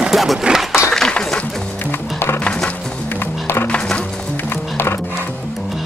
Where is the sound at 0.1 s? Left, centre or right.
Centre.